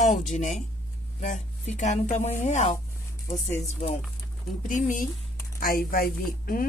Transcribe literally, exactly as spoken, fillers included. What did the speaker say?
Molde, né? Pra ficar no tamanho real. Vocês vão imprimir, aí vai vir um.